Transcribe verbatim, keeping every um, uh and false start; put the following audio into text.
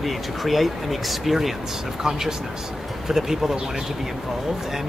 To create an experience of consciousness for the people that wanted to be involved. And